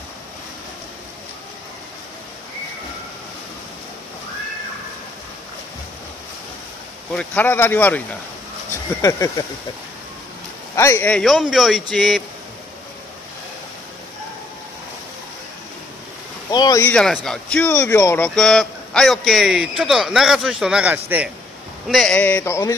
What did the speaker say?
これ体に悪いな。はい、4秒1。おー、いいじゃないですか。9秒6。はい、オッケー。ちょっと流す人流して。で、お水。